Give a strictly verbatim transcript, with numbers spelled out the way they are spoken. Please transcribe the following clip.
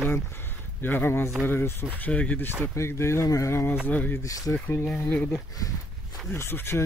Yaramazlara Yusufçu'ya gidişte pek değil ama yaramazlara gidişte kullanılıyordu. Yusufçu'ya.